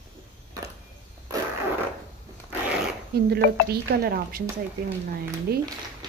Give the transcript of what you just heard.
ఇందులో 3 colour options అయితే ఉన్నాయండి.